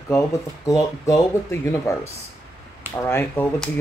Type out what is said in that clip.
Go with the universe. All right? Go with the